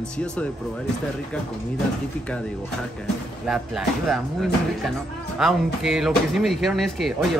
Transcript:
Ansioso de probar esta rica comida típica de Oaxaca. La tlayuda, muy, muy rica, ¿no? Aunque lo que sí me dijeron es que, oye,